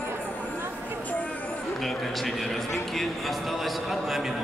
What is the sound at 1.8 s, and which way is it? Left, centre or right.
A man's voice, centre.